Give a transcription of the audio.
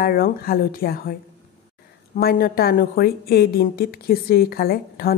ৰং হালধীয়া হয়। মান্যতা অনুসৰি এই দিনটিত খিচিৰি খালে ধন।